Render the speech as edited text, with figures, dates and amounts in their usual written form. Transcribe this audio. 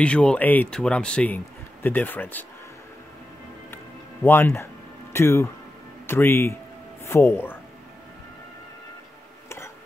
Visual aid to what I'm seeing, the difference. 1, 2, 3, 4.